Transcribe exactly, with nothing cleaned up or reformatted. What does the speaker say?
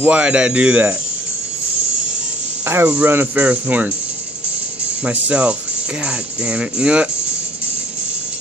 Why'd I do that? I run a Ferrothorn myself. God damn it. You know what?